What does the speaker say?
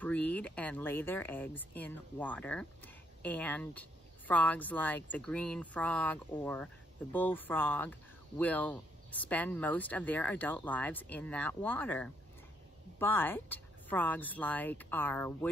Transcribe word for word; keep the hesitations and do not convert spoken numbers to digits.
Breed and lay their eggs in water, and frogs like the green frog or the bullfrog will spend most of their adult lives in that water. But frogs like our wood